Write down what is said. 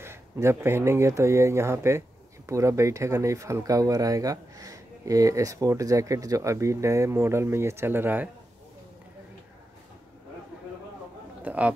जब पहनेंगे तो ये यहाँ पे पूरा बैठेगा नहीं, फलका हुआ रहेगा। ये स्पोर्ट जैकेट जो अभी नए मॉडल में ये चल रहा है, तो आप।